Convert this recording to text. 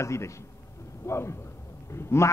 Da shi.